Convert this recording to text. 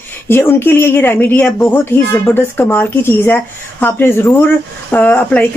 ये उनके लिए ये रेमेडी है, बहुत ही ज़बरदस्त कमाल की चीज़ है, आपने ज़रूर अप्लाई।